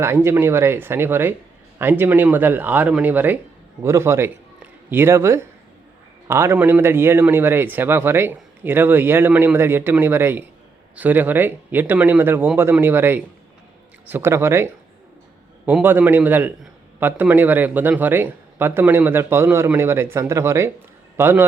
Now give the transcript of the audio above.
5 மணி வரை சனி ஹோரை, 5 மணி முதல் 6 மணி வரை குரு ஹோரை, இரவு 6 மணி முதல் 7 மணி வரை செவ்வாய் ஹோரை, இரவு 7 மணி முதல் 8 மணி வரை சூரிய ஹோரை, 8 மணி முதல் 9 மணி வரை சுக்கிர ஹோரை, 9 மணி முதல் 10 மணி வரை புதன் ஹோரை, 10 மணி முதல் 11 மணி வரை சந்திர ஹோரை, 11.